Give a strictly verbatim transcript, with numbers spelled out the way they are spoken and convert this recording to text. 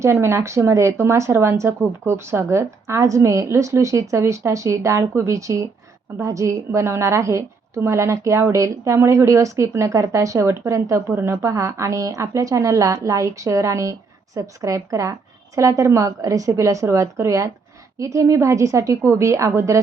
Kitchen मीनाक्षीमध्ये तुम्हा सर्वांचं खूप खूप स्वागत. आज मी लुसलुशीत चविष्ट अशी डाळ कोबीची भाजी बनवणार आहे. तुम्हाला नक्की आवडेल, त्यामुळे व्हिडिओ स्किप न करता शेवटपर्यंत पूर्ण पहा आणि आपल्या चॅनलला लाईक, शेअर आणि सबस्क्राईब करा. चला तर मग रेसिपीला सुरुवात करूयात. इथे मी भाजीसाठी कोबी अगोदर.